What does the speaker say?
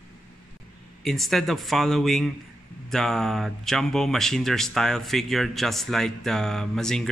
Instead of following the Jumbo Machinder style figure just like the Mazinger